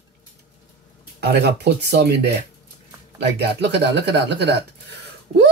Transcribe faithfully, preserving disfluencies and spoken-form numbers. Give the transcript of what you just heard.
And I gonna put some in there. Like that. Look at that, look at that, look at that. Woo!